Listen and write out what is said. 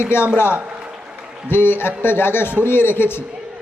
আমরা যে একটা জায়গায় সরিয়ে রেখেছি।